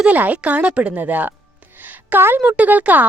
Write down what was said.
കൂടുതലായി കാണപ്പെടുന്നത്. കാൽമുട്ടുകൾക്ക്.